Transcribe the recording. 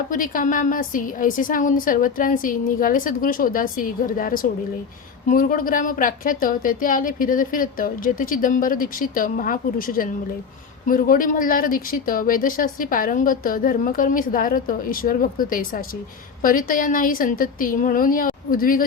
पुरी कामामासी ऐसे सांगून सर्वत्रांसी निघाले सद्गुरु शोधासी घरदार सोडिले. मुरगोड ग्राम प्राख्यात तेथे आले फिरत फिरत जेथे चिदंबर दीक्षित महापुरुष जन्मले. मुरगोडी मल्हार दीक्षित वेदशास्त्री पारंगत धर्मकर्मी सदारत ईश्वर भक्त तैसाशी. परितया नाही संतती म्हणून या उद्विग.